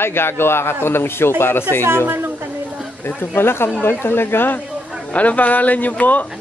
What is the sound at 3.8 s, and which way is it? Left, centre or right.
Speech, left.